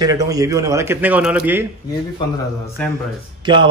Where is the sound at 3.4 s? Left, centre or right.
Centre.